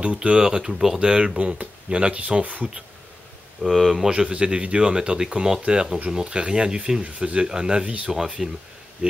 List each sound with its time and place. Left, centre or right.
0.0 s speech: right
0.4 s speech: centre; by 2.7 s right
3.7 s speech: centre
4.1 s speech: right
8.4 s speech: centre